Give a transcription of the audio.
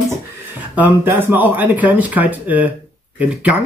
Da ist mir auch eine Kleinigkeit entgangen.